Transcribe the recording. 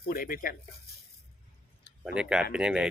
ผู้ใดไปแทน บรรยากาศเป็นยังไง